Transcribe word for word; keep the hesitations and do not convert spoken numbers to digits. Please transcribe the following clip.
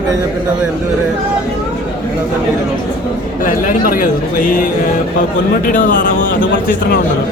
കഴിഞ്ഞാൽ പിന്നെ അത് എൻഡ് വരെ അതിനകത്ത് തന്നെ ഇരുന്നോളും. അല്ല, എല്ലാവരും പറയുന്നത് ഈ ഏഹ്, ഇപ്പൊ പൊന്മുട്ടയിടുന്ന താറാവ്, അതുപോലത്തെ ചിത്രങ്ങളുണ്ടല്ലോ.